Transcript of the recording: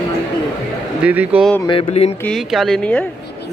दीदी को मेबलिन की क्या लेनी है?